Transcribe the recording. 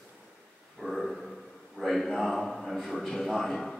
For right now and for tonight.